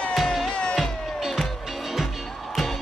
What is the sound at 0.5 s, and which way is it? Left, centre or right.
Music, left.